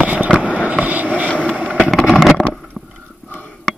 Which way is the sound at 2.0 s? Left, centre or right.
Centre.